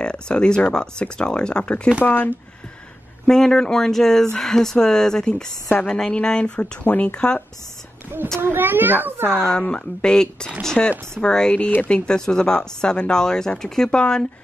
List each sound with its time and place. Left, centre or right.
0.0 s speech: centre
2.0 s speech: left
3.3 s speech: centre
6.8 s speech: left
8.4 s a child's voice: right
9.5 s speech: centre